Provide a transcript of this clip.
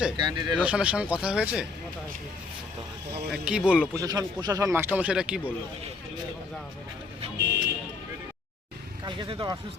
প্রশাসনের সঙ্গে কথা হয়েছে? কি বললো প্রশাসন? প্রশাসন মাস্টারমশাইরা কি বললো? কালকে তো অসুস্থ।